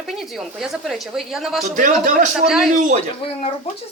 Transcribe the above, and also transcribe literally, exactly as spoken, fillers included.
Припиніть зйомку, я заперечую. Ви, я на вашу вимогу То де, де ваш представляю. формений одяг? Ви на роботі?